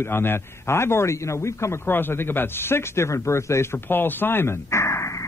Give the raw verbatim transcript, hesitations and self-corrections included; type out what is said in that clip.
On that. I've already, you know, we've come across, I think, about six different birthdays for Paul Simon.